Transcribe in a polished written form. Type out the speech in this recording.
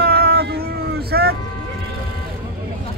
하나, 둘, 셋.